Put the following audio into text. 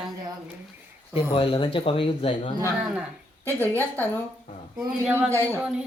ते बॉयलरांचे कोंबे यूज जायना? ना ना, ते धवी आसता न्हू, ती जायना.